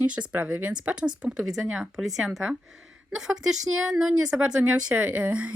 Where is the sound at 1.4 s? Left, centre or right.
Centre.